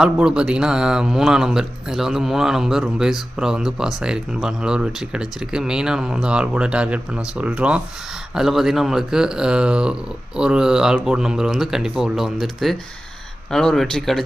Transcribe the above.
All board பார்த்தீங்கன்னா 3ஆம் number. இதில் வந்து 3ஆம் நம்பர் ரொம்பவே சூப்பராக வந்து பாஸ் ஆகிருக்குன்பா. நல்ல ஒரு வெற்றி கிடச்சிருக்கு. மெயினாக நம்ம வந்து ஆல் போர்டை டார்கெட் பண்ண சொல்கிறோம். அதில் பார்த்திங்கன்னா நம்மளுக்கு ஒரு all board number வந்து கண்டிப்பாக உள்ளே வந்துடுது. நல்ல ஒரு வெற்றி.